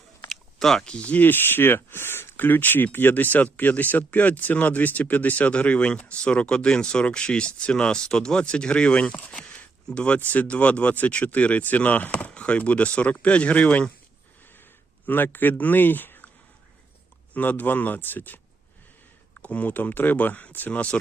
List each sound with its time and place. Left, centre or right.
0.3 s a sound: centre
1.1 s speech: left
2.3 s speech: left
9.3 s a sound: left
9.9 s speech: left
10.2 s speech: left
14.5 s a sound: left
17.3 s speech: left
19.4 s speech: left